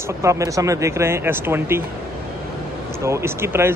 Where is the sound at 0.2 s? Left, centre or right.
Centre.